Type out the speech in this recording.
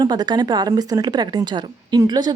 పథకాన్ని ప్రారంభిస్తున్నట్లు ప్రకటించారు. ఇంట్లో.